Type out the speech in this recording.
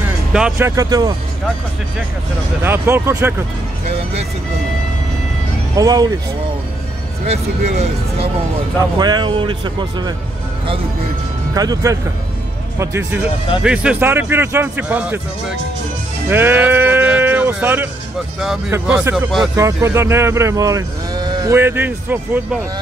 Da čekate ovo? Kako se čeka 70? Da, toliko čekate. 70 godina. Ova ulica. Ova ulica. Sve su bile samo ova. A koja je ova ulica, ko zove? Hajduk Veljka. Hajduk Veljka. Pa ti si, vi ste stari Piroćanci, pamtite. E, o stari... Pa šta mi Kako da ne bre, molim. U jedinstvo fudbal.